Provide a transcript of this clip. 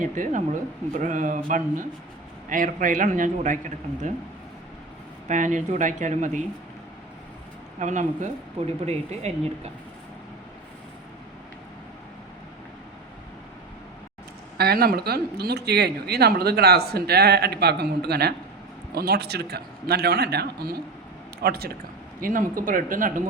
കഴിഞ്ഞിട്ട് നമ്മൾ bun air ഫ്രൈയിലാണ് ഞാൻ ചൂടാക്കി എടുക്കുന്നത്. പാനിൽ ചൂടാക്കിയാലും മതി. അപ്പോൾ നമുക്ക് പൊടി പൊടിയായിട്ട് അരിഞ്ഞെടുക്കാം. അങ്ങനെ നമ്മൾക്ക് ഇത് നുറുക്കി കഴിഞ്ഞു. ഇനി നമ്മളിത് ഗ്ലാസിന്റെ അടിഭാഗം കൊണ്ട് ഇങ്ങനെ ഒന്ന് ഉടച്ചെടുക്കാം. നല്ലോണമല്ല, ഒന്ന് ഉടച്ചെടുക്കാം. ഇനി നമുക്ക് ബ്രെഡ് നടു.